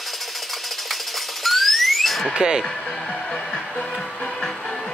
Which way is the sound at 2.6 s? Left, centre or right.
Centre.